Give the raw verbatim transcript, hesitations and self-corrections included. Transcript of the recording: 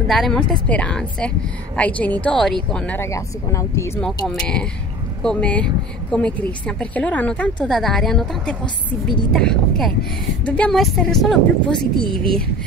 Dare molte speranze ai genitori con ragazzi con autismo come, come, come Christian, perché loro hanno tanto da dare, hanno tante possibilità, ok? Dobbiamo essere solo più positivi.